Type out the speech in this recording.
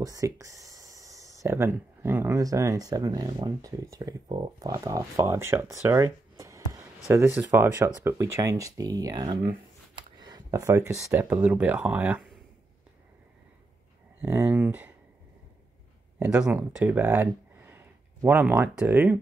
6, 7. Hang on, there's only 7 there. 1, 2, 3, 4, 5. Oh, 5 shots, sorry. So this is 5 shots, but we changed the focus step a little bit higher. And it doesn't look too bad. What I might do